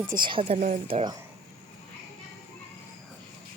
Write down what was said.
যে সাদা নয়নতারা।